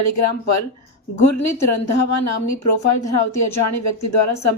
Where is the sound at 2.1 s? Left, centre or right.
Left.